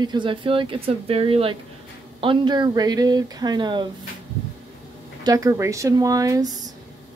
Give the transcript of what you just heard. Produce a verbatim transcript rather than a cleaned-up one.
Because I feel like it's a very like underrated kind of decoration wise.